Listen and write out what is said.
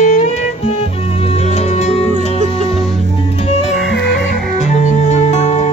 (no speech)